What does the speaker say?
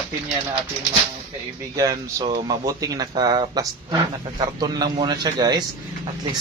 Pinya na ating mga kaibigan. So mabuting nakakarton lang muna siya, guys. At least.